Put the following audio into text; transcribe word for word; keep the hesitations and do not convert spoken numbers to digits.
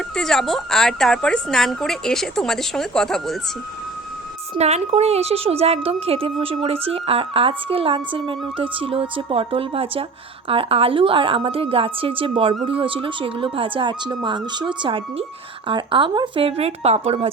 করতে যাব আর তারপরে স্নান করে এসে তোমাদের সঙ্গে কথা বলছি। স্নান করে এসে সোজা একদম খেতে বসে পড়েছি। আর আজকে লাঞ্চের মেনুতে ছিল হচ্ছে পটল ভাজা আর আলু, আর আমাদের গাছের যে বরবরি হয়েছিল সেগুলো ভাজা, আর ছিল মাংস, চাটনি আর আমার ফেভারিট পাঁপড় ভাজা।